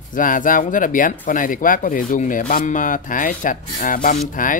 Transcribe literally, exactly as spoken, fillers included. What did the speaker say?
Và dao cũng rất là bén. Con này thì các bác có thể dùng để băm thái chặt, à, băm thái.